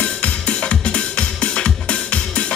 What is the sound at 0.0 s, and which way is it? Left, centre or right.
Music, left.